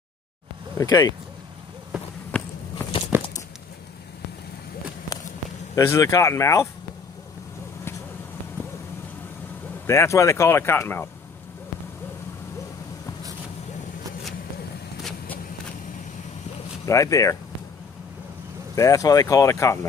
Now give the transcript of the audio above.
Okay. This is a cottonmouth. That's why they call it a cottonmouth. Right there. That's why they call it a cottonmouth.